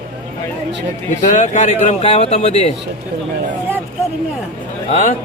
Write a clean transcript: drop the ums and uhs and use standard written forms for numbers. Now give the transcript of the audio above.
इथं कार्यक्रम काय होता मध्ये? शेतकरी मेळा. हा.